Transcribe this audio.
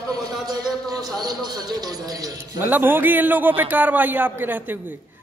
बता देंगे तो सारे लोग सचेत हो जाएंगे। मतलब होगी इन लोगों पे कार्रवाई आपके रहते हुए।